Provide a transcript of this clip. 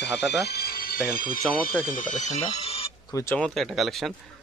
হাতাটা দেখেন, খুবই চমৎকার কিন্তু কালেকশনটা, খুবই চমৎকার একটা কালেকশন।